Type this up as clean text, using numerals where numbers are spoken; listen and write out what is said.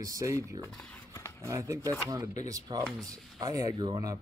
Savior. And I think that's one of the biggest problems I had growing up.